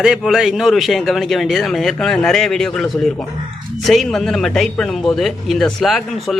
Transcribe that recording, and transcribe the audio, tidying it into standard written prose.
அதே போல் இன்னொரு விஷயம் கவனிக்க வேண்டியது, நம்ம ஏற்கனவே நிறைய வீடியோக்களில் சொல்லியிருக்கோம். செயின் வந்து நம்ம டைட் பண்ணும்போது இந்த ஸ்லாக்னு சொல்ல.